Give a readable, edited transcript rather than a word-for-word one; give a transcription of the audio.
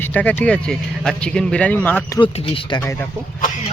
টাকা, ঠিক আছে। আর চিকেন বিরিয়ানি মাত্র 30 টাকায় দেখো।